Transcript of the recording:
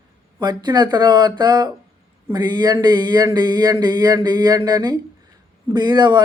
వచ్చిన తర్వాత మీరు ఇవ్వండి ఇవ్వండి ఇవ్వండి ఇవ్వండి ఇవ్వండి అని బీద.